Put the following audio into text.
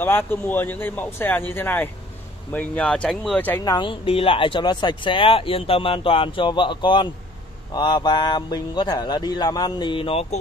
Các bác cứ mua những cái mẫu xe như thế này, mình tránh mưa tránh nắng, đi lại cho nó sạch sẽ, yên tâm an toàn cho vợ con. Và mình có thể là đi làm ăn thì nó cũng.